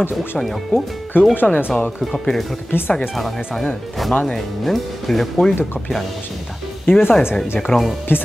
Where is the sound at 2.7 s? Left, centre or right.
Left.